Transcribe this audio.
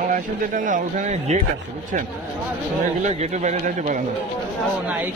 বাংলাদেশে যেটা না, ওখানে গেট আছে বুঝছেন, এগুলো গেটের বাইরে যেতে পারে না। ও না।